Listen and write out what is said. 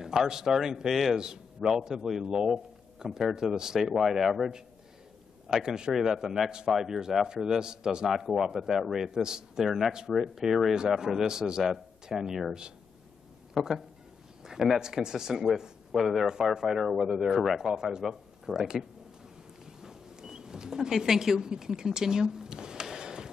Our starting pay is relatively low compared to the statewide average. I can assure you that the next 5 years after this does not go up at that rate. Their next pay raise after this is at 10 years. Okay. And that's consistent with whether they're a firefighter or whether they're Correct. qualified as well? Correct. Thank you. Okay, thank you. You can continue.